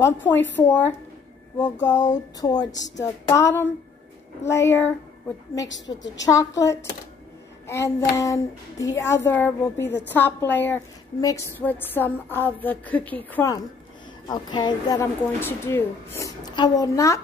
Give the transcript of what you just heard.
1.4 will go towards the bottom layer mixed with the chocolate, and then the other will be the top layer mixed with some of the cookie crumb, okay, that I'm going to do. I will not